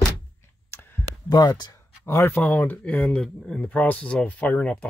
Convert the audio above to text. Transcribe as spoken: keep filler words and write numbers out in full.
But I found in the in the process of firing up the